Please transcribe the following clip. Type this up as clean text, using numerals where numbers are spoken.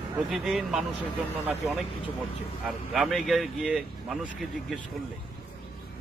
প্রতিদিন মানুষের জন্য নাকি অনেক কিছু করছে, আর গ্রামে গিয়ে মানুষকে জিজ্ঞেস করলে।